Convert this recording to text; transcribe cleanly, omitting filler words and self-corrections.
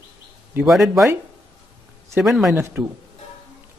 divided by 7 minus 2.